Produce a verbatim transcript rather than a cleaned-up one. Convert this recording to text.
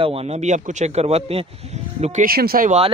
हवाना भी आपको चेक करवाते हैं। लोकेशन साहिवाल।